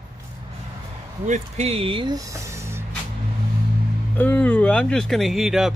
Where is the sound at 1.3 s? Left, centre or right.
Right; by 2.9 s centre.